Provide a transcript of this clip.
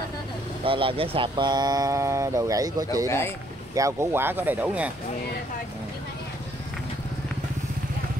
Đây là cái sạp đồ gãy của chị nè. Rau củ quả có đầy đủ nha.